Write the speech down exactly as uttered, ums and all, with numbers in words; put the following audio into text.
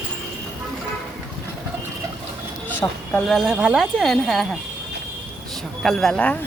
সকালবেলা ভালো আছেন? হ্যাঁ হ্যাঁ, সকালবেলা।